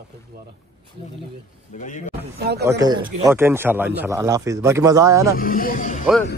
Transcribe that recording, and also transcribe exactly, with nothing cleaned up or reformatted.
दोबारा। Okay okay इंशाल्लाह इंशाल्लाह, अल्लाह हाफिज़। बाकी मज़ा आया ना? ओए।